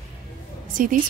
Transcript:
See, these